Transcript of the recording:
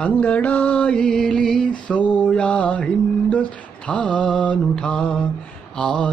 अंगड़ाई ली सोया हिंदुस्तान उठा।